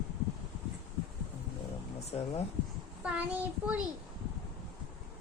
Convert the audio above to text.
Garam masala. Panipuri.